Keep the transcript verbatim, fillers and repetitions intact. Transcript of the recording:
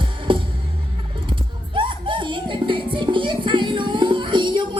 ผีจังไหนสิมีใครรู้ ผียุค